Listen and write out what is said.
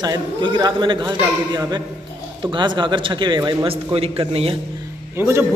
शायद, क्योंकि रात मैंने घास डाल दी थी यहाँ पे, तो घास खाकर छके हुए भाई मस्त, कोई दिक्कत नहीं है इनको। जो।